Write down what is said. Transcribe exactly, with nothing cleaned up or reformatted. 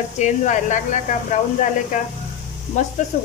Change व्हायला लागला का, ब्राऊन झाले का, मस्त.